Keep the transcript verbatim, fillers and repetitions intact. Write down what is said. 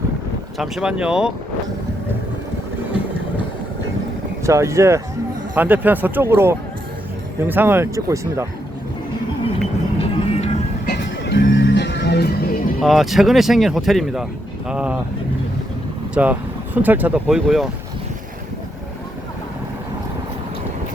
잠시만요. 자, 이제 반대편 서쪽으로 영상을 찍고 있습니다. 아, 최근에 생긴 호텔입니다. 아, 자, 순찰차도 보이고요.